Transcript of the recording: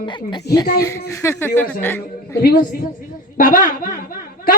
हे काय? दिवस आहे. रिवर्स बाबा का?